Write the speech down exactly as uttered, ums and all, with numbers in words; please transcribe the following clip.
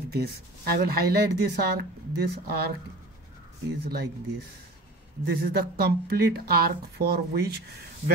This I will highlight this arc. This arc is like this. This is the complete arc for which.